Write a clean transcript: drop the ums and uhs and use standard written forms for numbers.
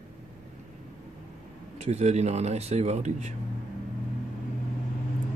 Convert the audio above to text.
239 AC voltage.